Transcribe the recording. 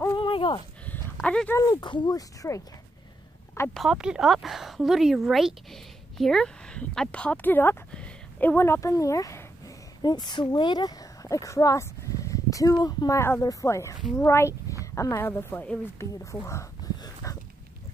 Oh my gosh, I just done the coolest trick. I popped it up, literally right here. I popped it up. It went up in the air and it slid across to my other foot, right at my other foot. It was beautiful.